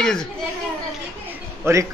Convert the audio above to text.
और एक।